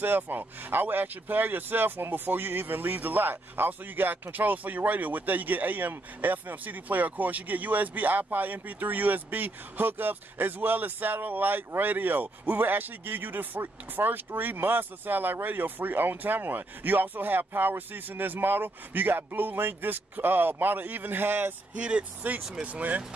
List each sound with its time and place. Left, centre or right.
0.0 s speech: right
21.7 s speech: right
22.2 s speech: right